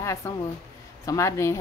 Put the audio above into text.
Somewhere. Somebody didn't.